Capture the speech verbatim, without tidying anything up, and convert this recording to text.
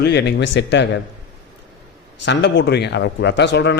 என்றைக்குமே செட் ஆகாது. சண்டை போட்டுருவீங்க. அதை தான் சொல்கிறேன்.